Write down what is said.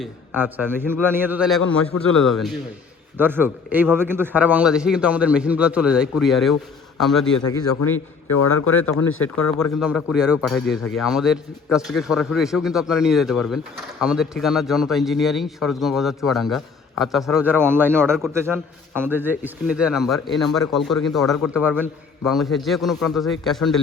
আচ্ছা, মেশিনগুলো নিয়ে তো তাহলে এখন মহেশপুর চলে যাবেন। দর্শক, এইভাবে কিন্তু সারা বাংলাদেশে কিন্তু আমাদের মেশিনগুলো চলে যায়। কুরিয়ারেও আমরা দিয়ে থাকি, যখনই কেউ অর্ডার করে তখনই সেট করার পর কিন্তু আমরা কুরিয়ারেও পাঠিয়ে দিয়ে থাকি। আমাদের কাছ থেকে সরাসরি এসেও কিন্তু আপনারা নিয়ে যেতে পারবেন। আমাদের ঠিকানা জনতা ইঞ্জিনিয়ারিং, সরোজগঞ্জ বাজার, চুয়াডাঙ্গা। আর তাছাড়াও যারা অনলাইনে অর্ডার করতে চান, আমাদের যে স্ক্রিনে দেওয়া নাম্বার, এই নাম্বারে কল করে কিন্তু অর্ডার করতে পারবেন। বাংলাদেশের যে কোনো প্রান্ত থেকে cash on delivery.